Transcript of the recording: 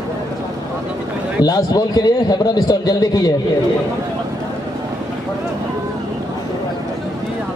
Last ball के लिए Hembram stone, जल्दी कीजिए।